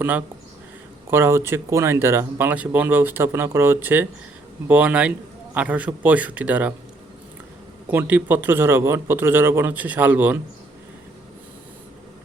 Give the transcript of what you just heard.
করা হচ্ছে কোন আইন দ্বারা? বাংলাদেশে বন ব্যবস্থাপনা করা হচ্ছে বন আইন 1865 দ্বারা। কোনটি পত্রঝরা বন? পত্রঝরা বন হচ্ছে শালবন।